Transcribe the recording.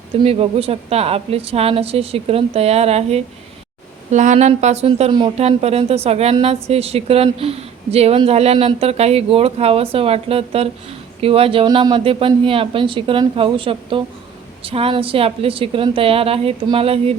तुम्ही बघू शकता, आपले छान असे शिकरण तयार आहे. लहानांपासून तर मोठ्यांपर्यंत सगळ्यांनाच हे शिकरण जेवण झाल्यानंतर काही गोड खावंसं वाटलं तर किंवा जेवणामध्ये पण हे आपण शिकरण खाऊ शकतो. छान असे आपले शिकरण तयार आहे. तुम्हाला ही.